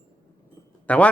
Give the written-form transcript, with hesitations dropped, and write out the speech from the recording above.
แต่ว่า